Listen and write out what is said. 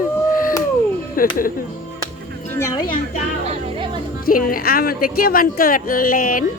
กิ๋นหยังแล้วยังเจ้า กิ๋น มันตะกี้วันเกิดเหลน